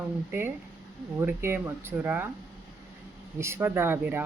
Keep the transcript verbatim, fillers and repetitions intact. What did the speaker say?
ఉంటే ఊరికేమొచ్చురా విశ్వదాభిరా.